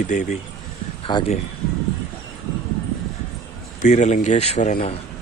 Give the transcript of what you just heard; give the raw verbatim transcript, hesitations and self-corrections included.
ದೇವಿ ಹಾಗೆ ಬೀರಲಿಂಗೇಶ್ವರನ.